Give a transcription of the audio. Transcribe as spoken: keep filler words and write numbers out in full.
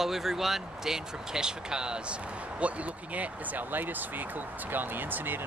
Hello everyone, Dan from Cash for Cars. What you're looking at is our latest vehicle to go on the internet.